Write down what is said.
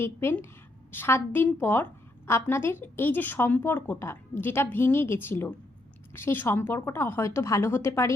দেখবেন 7 দিন পর আপনাদের এই যে সম্পর্কটা যেটা ভেঙে গেছিলো, সেই সম্পর্কটা হয়তো ভালো হতে পারে।